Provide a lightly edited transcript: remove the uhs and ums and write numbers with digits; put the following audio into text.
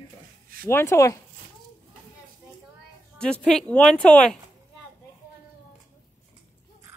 One toy. Just pick one toy.